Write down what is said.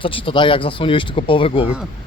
Co ci to daje, jak zasłoniłeś tylko połowę głowy?